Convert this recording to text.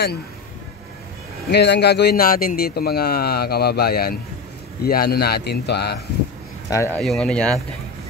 Ngayon, ang gagawin natin dito mga kababayan, iano natin to ah. Yung ano niya.